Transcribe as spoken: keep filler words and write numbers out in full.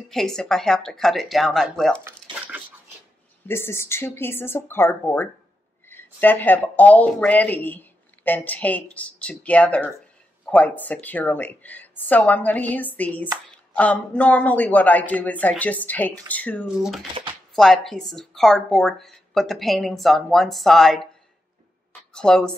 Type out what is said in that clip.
In case if I have to cut it down, I will. This is two pieces of cardboard that have already been taped together quite securely. So I'm gonna use these. Um, normally what I do is I just take two flat pieces of cardboard, put the paintings on one side, close